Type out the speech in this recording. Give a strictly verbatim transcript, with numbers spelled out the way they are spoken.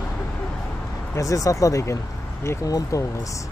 Газель сатылады екен, екі мың он тоғыз.